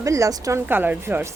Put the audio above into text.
Last on colour viewers.